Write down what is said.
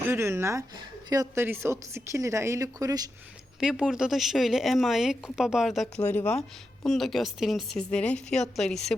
Ürünler. Fiyatları ise 32 lira 50 kuruş. Ve burada da şöyle emaye kupa bardakları var. Bunu da göstereyim sizlere. Fiyatları ise